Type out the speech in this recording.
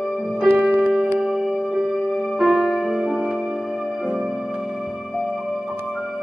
(no speech)